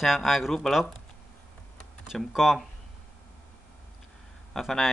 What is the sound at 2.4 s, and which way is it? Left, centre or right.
Speech, centre.